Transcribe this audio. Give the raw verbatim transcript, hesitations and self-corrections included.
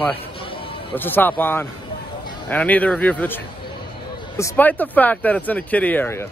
Like, let's just hop on. And I need the review for the channel. Despite the fact that it's in a kiddie area.